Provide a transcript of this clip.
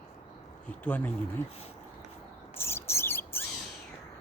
อีกตัวหนึ่งอยู่ไหน